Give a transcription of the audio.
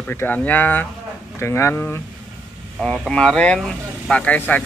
Perbedaannya dengan kemarin pakai.